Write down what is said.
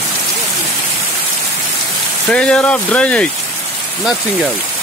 Failure of drainage, nothing else.